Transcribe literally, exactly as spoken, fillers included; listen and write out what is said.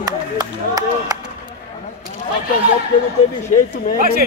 Só tomou porque não teve jeito mesmo, hein?